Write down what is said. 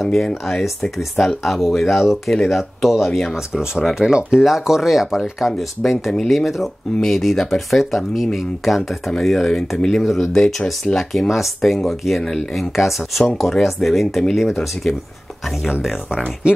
También a este cristal abovedado que le da todavía más grosor al reloj. La correa para el cambio es 20 milímetros, medida perfecta. A mí me encanta esta medida de 20 milímetros, de hecho es la que más tengo aquí en casa. Son correas de 20 milímetros, así que anillo al dedo para mí. Y